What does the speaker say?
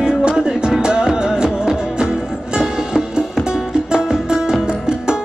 Igual de claro.